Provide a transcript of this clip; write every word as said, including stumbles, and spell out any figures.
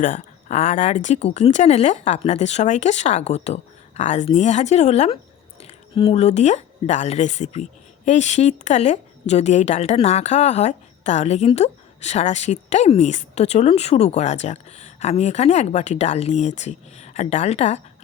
আর আর জি cooking চ্যানেলে আপনাদের সবাইকে স্বাগত। আজ নিয়ে হাজির হলাম মূলো দিয়ে ডাল রেসিপি। এই শীতকালে যদি এই ডালটা না খাওয়া হয় তাহলে কিন্তু সারা শীতটাই মিস। তো চলুন শুরু করা যাক। আমি এখানে এক বাটি ডাল নিয়েছি, আর ডালটা।